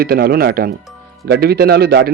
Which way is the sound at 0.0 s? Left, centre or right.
Right.